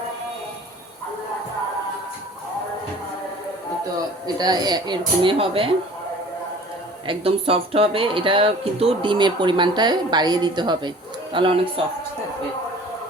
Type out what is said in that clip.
তো এটা এরকমই হবে, একদম সফট হবে। এটা কিন্তু ডিমের পরিমাণটা বাড়িয়ে দিতে হবে, তাহলে অনেক সফট থাকবে।